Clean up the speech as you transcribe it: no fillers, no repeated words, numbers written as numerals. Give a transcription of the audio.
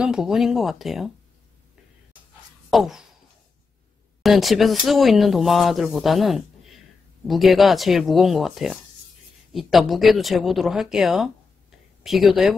부분인 것 같아요. 어우. 저는 집에서 쓰고 있는 도마들보다는 무게가 제일 무거운 것 같아요. 이따 무게도 재보도록 할게요. 비교도 해볼게요.